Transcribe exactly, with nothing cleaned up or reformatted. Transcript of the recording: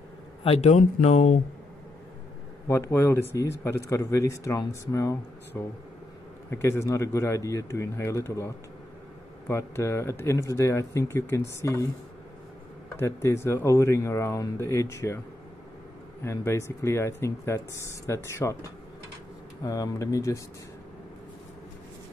I don't know what oil this is, but it's got a very strong smell, so I guess it's not a good idea to inhale it a lot. But uh, at the end of the day, I think you can see that there's an O-ring around the edge here, and basically I think that's that's shot. Um, let me just